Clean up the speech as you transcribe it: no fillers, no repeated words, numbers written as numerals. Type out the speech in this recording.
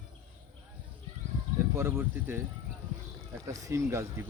এর পরবর্তীতে একটা সিম গাছ দিব।